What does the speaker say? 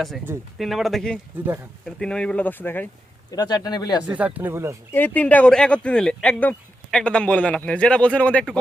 আছে। জি। 3 নাম্বারটা দেখি। জি দেখান। এটা 3 নম্বর নিপিলটা দর্শক দেখাই। এটা চারটা নিপিলই আছে। জি, চারটা নিপুল আছে। এই তিনটা গরু একত্রে নিলে একদম একটা দাম বলে দেন আপনি, যেটা বলছেন ওখান থেকে একটু।